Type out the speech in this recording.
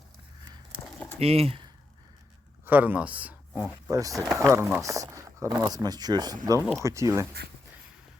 І Харнас. О, персик Харнас. Харнас ми щось давно хотіли.